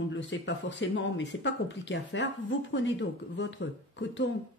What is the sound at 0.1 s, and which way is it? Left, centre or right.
Speech, left.